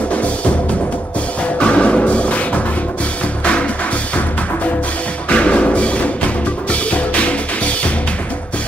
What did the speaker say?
(no speech)